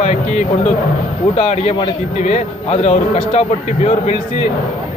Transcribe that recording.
ಅಕ್ಕಿ ಕೊಂಡು ಊಟ ಅಡುಗೆ ಮಾಡಿ ತಿಂತೀವಿ. ಆದರೆ ಅವರು ಕಷ್ಟಪಟ್ಟು ಬೇವರು ಬೆಳೆಸಿ.